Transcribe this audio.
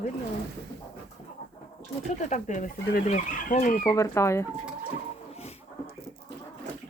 Видно вам? Ну, чого ти так дивишся? Диви, диви, голову повертає.